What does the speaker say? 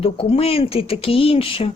Документи, таке інше.